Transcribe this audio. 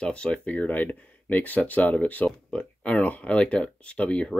Stuff, so I figured I'd make sets out of it. So, but I don't know, I like that stubby.